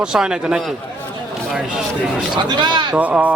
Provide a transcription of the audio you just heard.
সমস্যা হয় নাই তো নাকি? তো।